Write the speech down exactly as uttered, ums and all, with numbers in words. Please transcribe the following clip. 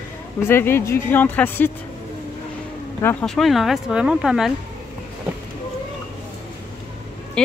Vous avez du gris anthracite. Là, franchement, il en reste vraiment pas mal. Et